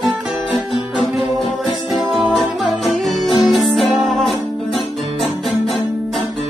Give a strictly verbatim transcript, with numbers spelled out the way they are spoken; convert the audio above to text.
Amores con malicia.